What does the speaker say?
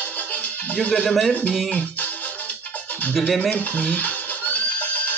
You gonna make me. You gonna make me.